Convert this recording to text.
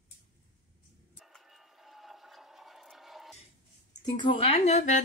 Den Koriander werde